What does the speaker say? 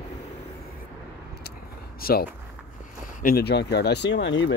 So, in the junkyard. I see them on eBay.